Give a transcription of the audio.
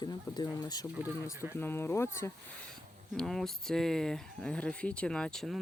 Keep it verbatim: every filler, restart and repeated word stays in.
Ну, подивимося, що буде в наступному році. Ну, ось це графіті, наче, ну,